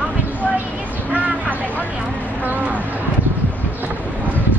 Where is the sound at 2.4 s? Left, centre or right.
Right.